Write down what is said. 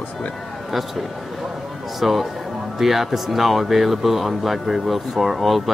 That's sweet. So the app is now available on BlackBerry World for all.